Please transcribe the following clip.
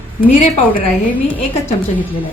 मिरे पावडर आहे, हे मी एकच चमचा घेतलेला आहे.